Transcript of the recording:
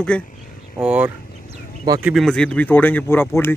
चुके हैं और बाकी भी मज़ीद भी तोड़ेंगे पूरा पुल ही।